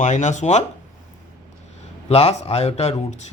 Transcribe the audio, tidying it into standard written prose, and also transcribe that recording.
Minus one plus iota root three.